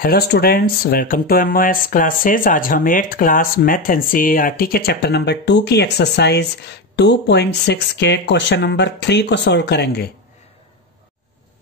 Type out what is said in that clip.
Hello students, welcome to MOS classes. आज हम 8th class math NCERT के chapter number 2 की एक्सरसाइज 2.6 के क्वेश्चन नंबर 3 को सॉल्व करेंगे।